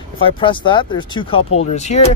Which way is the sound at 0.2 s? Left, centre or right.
Centre.